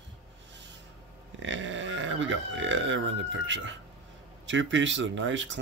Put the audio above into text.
Yeah, we go. Yeah, we're in the picture. Two pieces of nice clean.